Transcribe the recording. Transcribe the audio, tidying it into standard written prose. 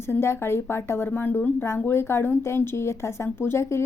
संध्याकाळी पाटावर मांडून रांगोळी काढून त्यांची यथासांग पूजा केली.